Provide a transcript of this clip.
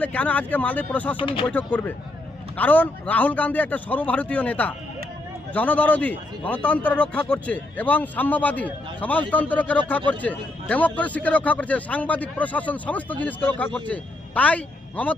কেন আজকে মালদা প্রশাসনিক বৈঠক করবে? কারণ রাহুল গান্ধী একটা সর্বভারতীয় নেতা, জনদরদি, গণতন্ত্র রক্ষা করছে এবং সাম্যবাদী সমাজতন্ত্রকে রক্ষা করছে, ডেমোক্রেসিকে রক্ষা করছে, সাংবাদিক, প্রশাসন সমস্ত জিনিসকে রক্ষা করছে। তাই মমতা।